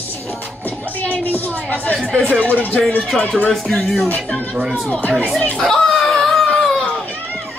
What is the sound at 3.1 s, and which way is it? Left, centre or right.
Speech, centre.